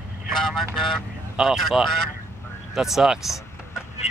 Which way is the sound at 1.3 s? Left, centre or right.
Centre.